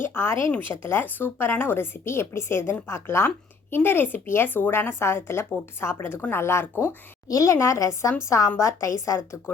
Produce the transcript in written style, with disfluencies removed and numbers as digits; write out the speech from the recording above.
6 நிமிஷத்தில் சூப்பரான ஒரு ரெசிபி எப்படி செய்யுதுன்னு பார்க்கலாம். இந்த ரெசிப்பியை சூடான சாதத்தில் போட்டு சாப்பிட்றதுக்கும் நல்லாயிருக்கும். இல்லைன்னா ரசம், சாம்பார், தயிர் சாதத்துக்கு.